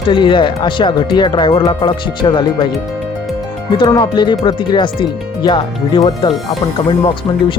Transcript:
लिहिलं आहे. अशा घटिया ड्रायव्हरला कडक शिक्षा झाली पाहिजे. मित्रांनो, आपले काही प्रतिक्रिया असतील या व्हिडिओबद्दल आपण कमेंट बॉक्समध्ये देऊ शकता.